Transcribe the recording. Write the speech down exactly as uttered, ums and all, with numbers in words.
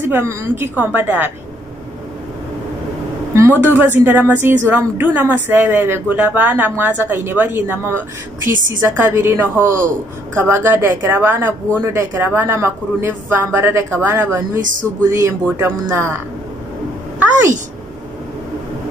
Mgikomba dabe. Mudurwa zindara mazinzura mduna masebebe gula bana mwaza kaine bali na kwisiza kabiri noho kabaga dekera bana buono dekera bana makuru ne vambara deka bana banwi sugu dhiembota muna. Ai.